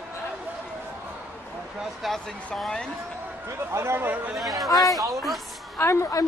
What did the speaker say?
Trespassing signs. I never heard of that. All right. All of us? I'm.